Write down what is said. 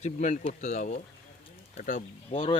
Achievement করতে যাব, একটা বড়।